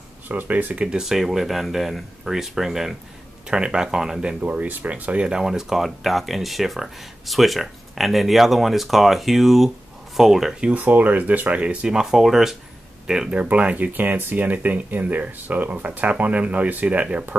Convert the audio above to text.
So it's basically disable it and then respring, then turn it back on and then do a respring. So yeah, that one is called Dock and Switcher. And then the other one is called Hue Folder. Hue Folder is this right here. You see my folders? They're blank. You can't see anything in there. So if I tap on them, now you see that they're